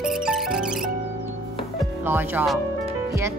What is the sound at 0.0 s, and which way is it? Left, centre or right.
Music, centre.